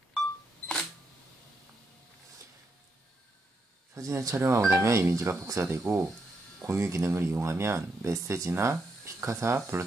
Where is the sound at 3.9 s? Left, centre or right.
Right.